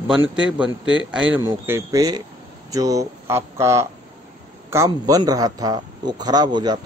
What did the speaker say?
बनते बनते ऐन मौके पे जो आपका काम बन रहा था वो खराब हो जाता।